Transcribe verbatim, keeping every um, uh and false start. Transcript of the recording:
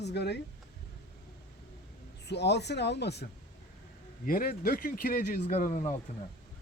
ızgarayı. Su alsın almasın. Yere dökün kireci ızgaranın altına.